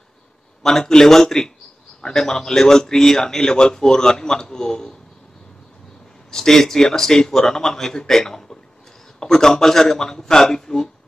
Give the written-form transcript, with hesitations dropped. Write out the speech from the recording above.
మనకు లెవెల్ 3 అంటే మనం లెవెల్ 3 అని లెవెల్ 4 అని మనకు స్టేజ్ 3 అన్న స్టేజ్ 4 అన్న మనం ఎఫెక్ట్ అయినాం అనుకోండి, అప్పుడు కంపల్సరీగా మనకు ఫ్యాబిఫ్లూ.